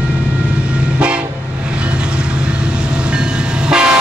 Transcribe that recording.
(no speech)